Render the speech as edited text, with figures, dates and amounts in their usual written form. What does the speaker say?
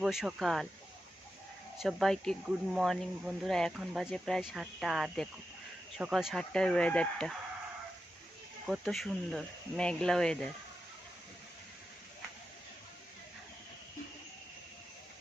সকাল সবাইকে, good morning বন্ধুরা। এখন বাজে প্রায় 7টা, আর দেখো সকাল 7টায় ওয়েদারটা কত সুন্দর, মেঘলা ওয়েদার।